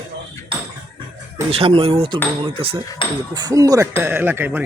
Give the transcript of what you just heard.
এই সামনে ওই বহুতল ভবন হইতেছে, খুব সুন্দর একটা এলাকায় বাড়ি।